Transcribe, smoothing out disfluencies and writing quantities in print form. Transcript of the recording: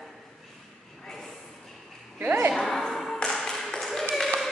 Nice. Good.